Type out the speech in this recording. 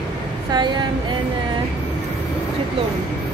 Siam and Chitlom.